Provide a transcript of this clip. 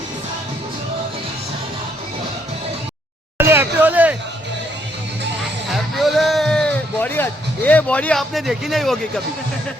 Happy Holi, happy Holi. Body, ये body आपने देखी नहीं होगी कभी.